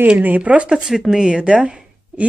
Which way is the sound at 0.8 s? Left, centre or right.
Centre.